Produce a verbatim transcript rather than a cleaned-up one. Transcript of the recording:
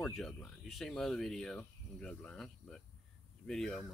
More jug lines. You see my other video on jug lines, but this video I'm